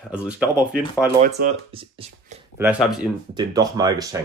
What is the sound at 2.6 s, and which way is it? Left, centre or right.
A man's voice, centre.